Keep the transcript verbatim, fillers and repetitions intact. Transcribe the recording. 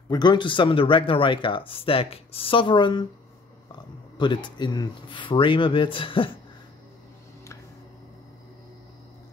We're going to summon the Ragnaraika Stack Sovereign. Um, put it in frame a bit.